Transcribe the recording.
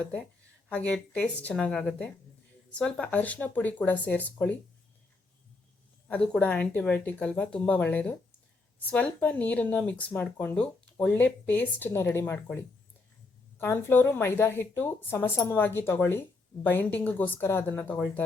ಹಾಗೆ ಟೇಸ್ಟ್ ಚೆನ್ನಾಗಾಗುತ್ತೆ. ಸ್ವಲ್ಪ ಅರಿಶಿನ ಪುಡಿ ಕೂಡ ಸೇರಿಸ್ಕೊಳ್ಳಿ, ಅದು ಕೂಡ ಆ್ಯಂಟಿಬಯೋಟಿಕ್ ಅಲ್ವಾ, ತುಂಬ ಒಳ್ಳೆಯದು. ಸ್ವಲ್ಪ ನೀರನ್ನು ಮಿಕ್ಸ್ ಮಾಡಿಕೊಂಡು ಒಳ್ಳೆ ಪೇಸ್ಟನ್ನು ರೆಡಿ ಮಾಡ್ಕೊಳ್ಳಿ. ಕಾರ್ನ್ಫ್ಲೋರು, ಮೈದಾ ಹಿಟ್ಟು ಸಮಸಮವಾಗಿ ತಗೊಳ್ಳಿ, ಬೈಂಡಿಂಗ್ಗೋಸ್ಕರ ಅದನ್ನು ತಗೊಳ್ತಾ.